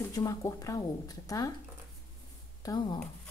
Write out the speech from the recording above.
De uma cor pra outra, tá? Então, ó.